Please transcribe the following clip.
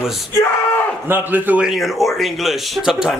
Was not Lithuanian or English. Sometimes.